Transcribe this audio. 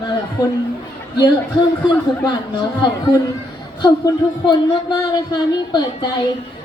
มาแบบคนเยอะเพิ่มขึ้นทุกวันเนาะขอบคุณทุกคนมากๆนะคะที่เปิดใจ